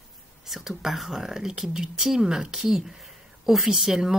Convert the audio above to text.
Surtout par l'équipe du team qui, officiellement,